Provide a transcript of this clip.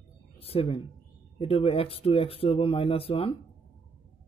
7। এইটো হ'ব x two, x two হ'ব -1।